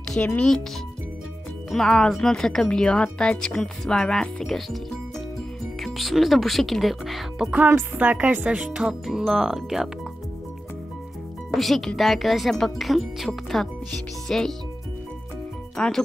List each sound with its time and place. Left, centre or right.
0.2 s speech: centre
1.7 s speech: centre
5.8 s speech: centre
7.6 s a woman's voice: right
8.5 s speech: centre
11.5 s speech: centre
15.8 s speech: centre